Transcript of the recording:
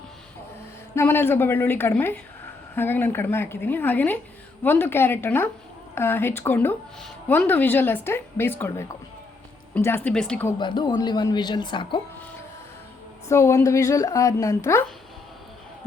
ನಮ್ಮನೇಲಿ ಸ್ವಲ್ಪ ಬೆಳ್ಳುಳ್ಳಿ ಕಡಿಮೆ, ಹಾಗಾಗಿ ನಾನು ಕಡಿಮೆ ಹಾಕಿದ್ದೀನಿ. ಹಾಗೆಯೇ ಒಂದು ಕ್ಯಾರೆಟನ್ನು ಹೆಚ್ಕೊಂಡು ಒಂದು ವಿಷಲ್ ಅಷ್ಟೇ ಬೇಯಿಸ್ಕೊಳ್ಬೇಕು. ಜಾಸ್ತಿ ಬೇಯಿಸ್ಲಿಕ್ಕೆ ಹೋಗಬಾರ್ದು, ಓನ್ಲಿ ಒಂದು ವಿಷಲ್ ಸಾಕು. ಸೊ ಒಂದು ವಿಷಲ್ ಆದ ನಂತರ.